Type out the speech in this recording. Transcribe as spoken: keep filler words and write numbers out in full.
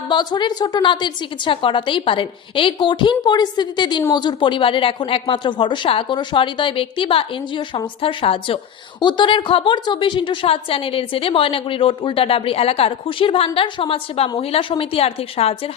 বছরের ছোট্ট নাতির চিকিৎসা করাতেই পারেন। এই কঠিন পরিস্থিতিতে দিনমজুর পরিবারের এখন একমাত্র ভরসা কোনো সহৃদয় ব্যক্তি বা এনজিও সংস্থার সাহায্য। উত্তরের খবর চব্বিশ ইন্টু সাত চ্যানেলের জেরে ময়নাগুড়ি রোড উল্টাডাবরি এলাকার খুশির ভান্ডার সমাজসেবা মহিলা সমিতি আর্থিক সাহায্যের।